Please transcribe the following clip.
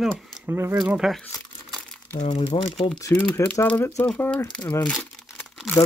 Let me know if there's more packs. We've only pulled 2 hits out of it so far, and then.